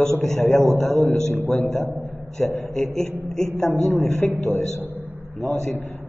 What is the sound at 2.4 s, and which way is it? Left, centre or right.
Speech, centre.